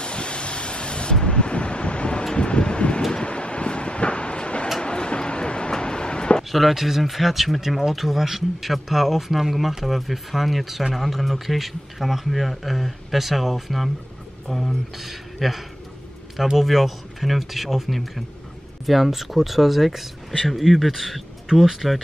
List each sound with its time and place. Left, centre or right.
0.0 s waves: left
1.2 s vehicle: left
2.3 s wind: left
3.1 s vehicle: left
4.8 s a sound: left
6.5 s speech: centre